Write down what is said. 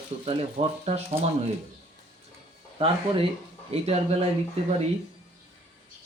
তাহলে হরটা সমান হয়ে গেল। তারপরে এইটার বেলায় লিখতে পারি।